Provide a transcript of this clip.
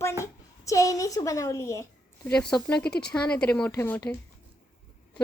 पप्पानी चैनीच बनवली आहे. तुझे स्वप्न किती छान आहेत रे, मोठे मोठे.